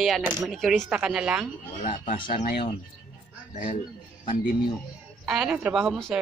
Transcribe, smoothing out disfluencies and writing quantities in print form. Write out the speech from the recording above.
Kaya nagmanicurista ka na lang? Wala pa sa ngayon dahil pandemyo. Ah, ano trabaho mo, sir?